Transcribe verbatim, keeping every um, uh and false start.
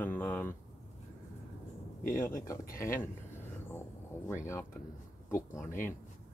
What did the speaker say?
And um, yeah, I think I can. I'll, I'll ring up and book one in.